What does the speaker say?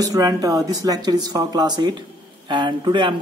Student, this lecture is for class 8 and today I'm